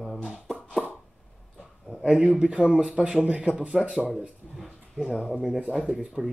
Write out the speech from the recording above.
And you become a special makeup effects artist. You know, I mean, I think it's pretty